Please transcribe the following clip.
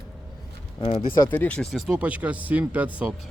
10 рік, шестиступочка, 7500.